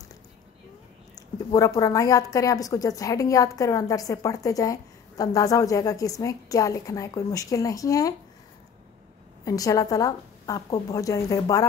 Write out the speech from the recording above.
पूरा पूरा ना याद करें आप इसको, जस्ट हेडिंग याद करें और अंदर से पढ़ते जाएं तो अंदाज़ा हो जाएगा कि इसमें क्या लिखना है। कोई मुश्किल नहीं है। इंशाअल्लाह ताला आपको बहुत जल्दी 12।